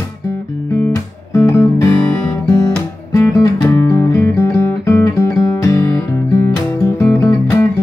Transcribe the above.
(no speech)